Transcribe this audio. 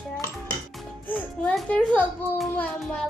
Water bubble, Mama.